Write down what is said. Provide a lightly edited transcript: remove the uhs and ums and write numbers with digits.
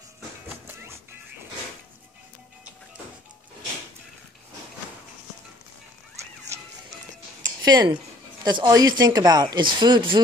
Finn, that's all you think about is food, food.